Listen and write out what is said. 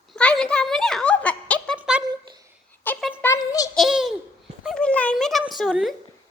ใครมันทำวะเนี่ยโอ้แบบไอ้ปันปัน ไอ้ปันปันนี่เอง ไม่เป็นไรไม่ต้องสน